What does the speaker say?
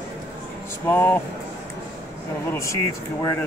Small, got a little sheath. You can wear it